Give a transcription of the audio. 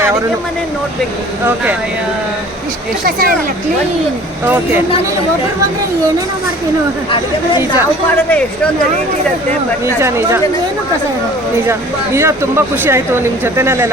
ಅಡುಗೆ ಮನೆ ನೋಡ್ಬೇಕು. ಇಷ್ಟು ಕಸ ಇರಲ್ಲ, ಕ್ಲೀನ್. ಮನೇಲಿ ಒಬ್ರು ಬಂದ್ರೆ ಏನೇನೋ ಮಾಡ್ತೀವಿ ನಾವು. ನಾವು ಮಾಡೋದೇ ಎಷ್ಟೋ ಗಲೀಜಿರತ್ತೆ, ಬಟ್ ನಿಜ ನಿಜ. ಏನು ಕಸ ಇರಲ್ಲ. ನಿಜ ನಿಜ. ತುಂಬ ಖುಷಿ ಆಯಿತು ನಿಮ್ಮ ಜೊತೆನಲ್ಲೆಲ್ಲ.